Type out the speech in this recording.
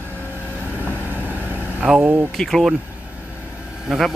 เอาขี้โคลน นะครับ